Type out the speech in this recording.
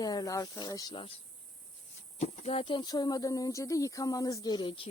Değerli arkadaşlar. Zaten soymadan önce de yıkamanız gerekiyor.